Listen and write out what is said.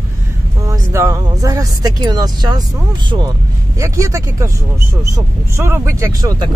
Ось, да. Зараз такий у нас час. Ну що, як є, так і кажу. Що робити, якщо така.